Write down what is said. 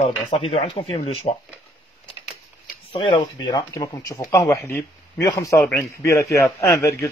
صافي ذو عندكم فيهم le choix، صغيرة وكبيره كما راكم تشوفوا. قهوة حليب 145، كبيرة فيها.